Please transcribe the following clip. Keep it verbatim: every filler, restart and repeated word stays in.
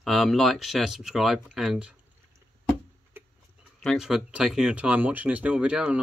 Um, like, share, subscribe, and thanks for taking your time watching this little video, and